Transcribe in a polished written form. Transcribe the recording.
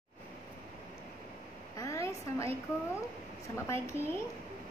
Hai, Assalamualaikum. Selamat pagi.